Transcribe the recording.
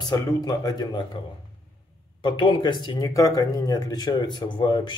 Абсолютно одинаково. По тонкости никак они не отличаются вообще.